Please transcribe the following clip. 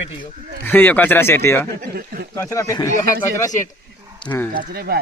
यो कचरा शेट यो. कचरा पेटी, कचरा शेट. हा.